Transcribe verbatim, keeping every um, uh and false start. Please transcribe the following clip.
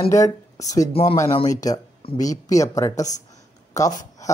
Standard sphygmomanometer, B P apparatus, cuff.